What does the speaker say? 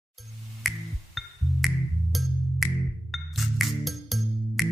(no speech)